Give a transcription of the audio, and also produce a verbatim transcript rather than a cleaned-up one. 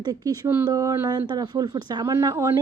কি সুন্দর নয়নতারা ফুল ফুটছে। আমার না অনেক।